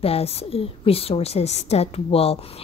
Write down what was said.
best resources that will